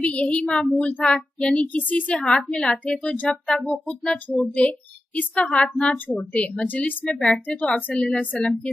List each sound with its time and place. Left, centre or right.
0.0 s a woman's voice: left
7.1 s a woman's voice: centre